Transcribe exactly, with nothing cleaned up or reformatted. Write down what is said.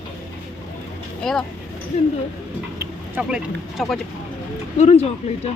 ഏതാ? ഇതെന്ത്? Chocolate, choco chip. വെറും ചോക്ലേറ്റ്.